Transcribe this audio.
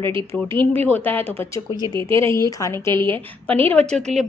Already protein भी होता है, तो बच्चों को ये देते रहिए खाने के लिए। पनीर बच्चों के लिए।